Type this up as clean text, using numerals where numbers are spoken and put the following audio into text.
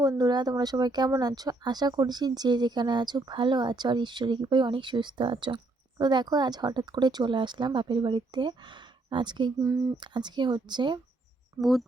বন্ধুরা, তোমরা সবাই কেমন আছো? আশা করছি যে যেখানে আছো ভালো আছো আর ঈশ্বরের কৃপায় অনেক সুস্থ আছো। তো দেখো, আজ হঠাৎ করে চলে আসলাম বাপের বাড়িতে। আজকে হচ্ছে বুধ।